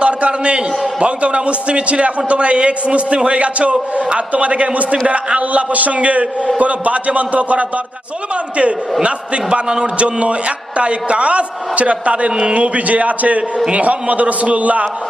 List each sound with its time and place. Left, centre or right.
0.0 s a man's voice: right